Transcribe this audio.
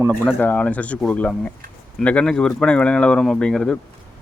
முன்ன பின்ன அனுசரித்து கொடுக்கலாமுங்க. இந்த கன்றுக்கு விற்பனை விலை நிலவரம் அப்படிங்கிறது.